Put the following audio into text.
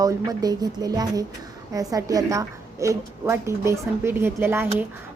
बाउलमध्ये घेतलेले आहे. यासाठी आता एक वाटी बेसन पीठ घेतलेलं आहे.